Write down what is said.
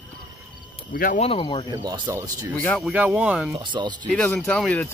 We got one of them working. It lost all its juice. We got one. Lost all its juice. He doesn't tell me to.